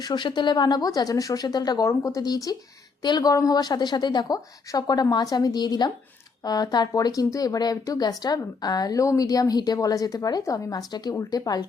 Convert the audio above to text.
সর্ষের তেলে বানাবো, যার জন্য সর্ষের তেলটা গরম করতে দিয়েছি। তেল গরম হওয়ার সাথে সাথেই দেখো সব কটা মাছ আমি দিয়ে দিলাম। তারপরে কিন্তু এবারে একটু গ্যাসটা লো মিডিয়াম হিটে বলা যেতে পারে, তো আমি মাছটাকে উল্টে পাল্টে।